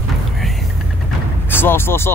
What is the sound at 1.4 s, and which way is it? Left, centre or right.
Speech, left.